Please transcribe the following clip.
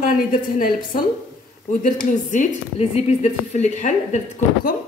راني درت هنا البصل ودرت له الزيت، les épices، درت فلفل كحل، درت كركم.